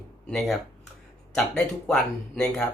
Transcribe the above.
นะครับ จัดได้ทุกวันนะครับ